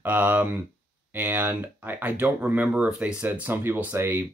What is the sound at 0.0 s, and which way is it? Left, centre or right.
Speech, right.